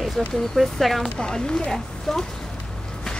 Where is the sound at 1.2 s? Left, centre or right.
Left.